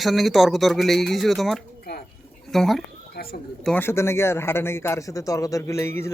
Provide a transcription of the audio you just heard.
সাথে নাকি তর্ক তর্ক লেগে গিয়েছিল তোমার? তোমার সাথে নাকি আর হাটে নাকি কার সাথে তর্ক তর্ক লেগে গিয়েছিল?